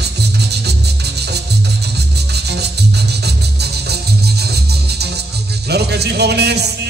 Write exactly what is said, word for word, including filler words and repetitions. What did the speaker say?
Claro que sí, jóvenes.